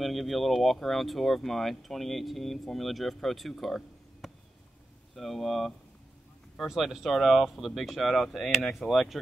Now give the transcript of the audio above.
Going to give you a little walk around tour of my 2018 Formula Drift Pro 2 car. So first I'd like to start off with a big shout out to ANX Electric.